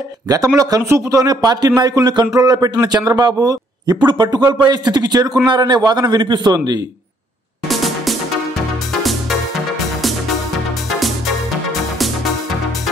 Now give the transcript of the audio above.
గతంలో కనుసూపుతోనే పార్టీ నాయకుల్ని కంట్రోల్లో పెట్టిన చంద్రబాబు ఇప్పుడు పట్టుకోల్పోయే స్థితికి చేరుకున్నారనే వాదన వినిపిస్తోంది.